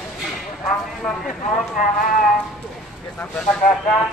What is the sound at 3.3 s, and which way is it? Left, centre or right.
Speech, centre.